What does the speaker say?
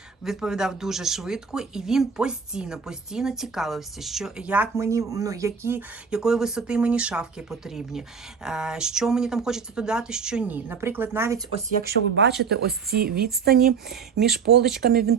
Відповідав дуже швидко, і він постійно, постійно цікавився, що як мені, ну, якої висоти мені шафки потрібні, що мені там хочеться додати, що ні. Наприклад, навіть ось якщо ви бачите ось ці відстані між поличками в